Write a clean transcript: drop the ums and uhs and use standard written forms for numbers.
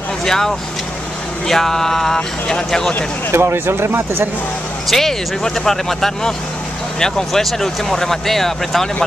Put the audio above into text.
Confiado y a Santiago Otero. ¿Te favoreció el remate, Sergio? Sí, soy fuerte para rematar, ¿no? Venía con fuerza, el último remate, apretado el.